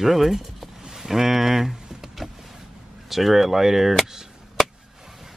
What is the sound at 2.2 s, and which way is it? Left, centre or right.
Vehicle, centre.